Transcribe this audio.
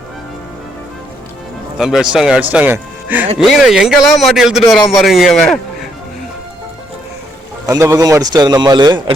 தம்பி அடிச்சிட்டாங்க, அடிச்சிட்டாங்க. மீனை எங்கெல்லாம் மாட்டி இழுத்துட்டு வரான் பாருங்க அவன். அந்த பக்கம் அடிச்சிட்டாரு நம்மாளு.